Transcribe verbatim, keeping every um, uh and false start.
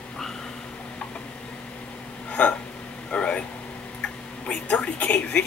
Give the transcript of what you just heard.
Huh. Alright. Wait, thirty K video?